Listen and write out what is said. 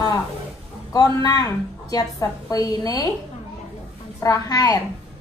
គុណនឹង72នេះប្រហែល។